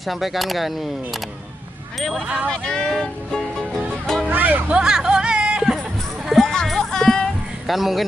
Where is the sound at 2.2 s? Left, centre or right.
Right.